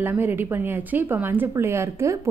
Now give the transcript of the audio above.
எல்லாமே ரெடி பண்ணியாச்சு. இப்போ மஞ்சள் பிள்ளையாருக்கு.